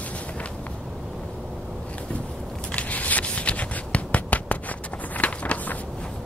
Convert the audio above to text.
(no speech)